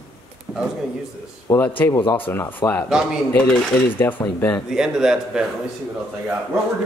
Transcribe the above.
I was going to use this. Well, that table is also not flat. No, I mean, it is definitely bent. The end of that's bent. Let me see what else I got. What we're